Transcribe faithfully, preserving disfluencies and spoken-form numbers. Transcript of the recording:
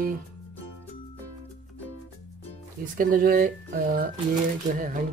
तो इसके अंदर जो है ये जो है।